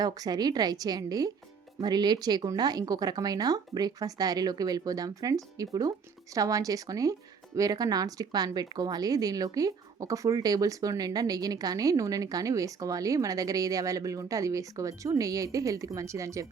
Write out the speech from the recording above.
ఒకసారి ట్రై చేయండి. మరి లేట్ చేయకుండా ఇంకొక రకమైన బ్రేక్ఫాస్ట్ తయారీలోకి వెళ్ళిపోదాం ఫ్రెండ్స్. ఇప్పుడు స్టవ్ ఆన్ చేసుకొని వేరొక non stick pan పెట్టుకోవాలి. దీనిలోకి ఒక full table spoon నిండా నెయ్యిని కానీ నూనెని కానీ వేసుకోవాలి. మన దగ్గర ఏది అవైలబుల్గా ఉంటే అది వేసుకోవచ్చు. నెయ్యి అయితే హెల్త్కి మంచిదని చెప్పి.